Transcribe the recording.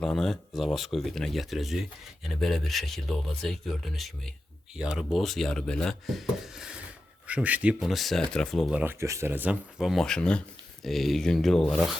Buranı zavodskoy vidinə gətirəcəyik. Yəni belə bir şəkildə olacaq. Gördüyünüz kimi yarı boz, yarı belə. Şimdi işləyib bunu sizə ətraflı olaraq göstərəcəm və maşını yüngül olaraq.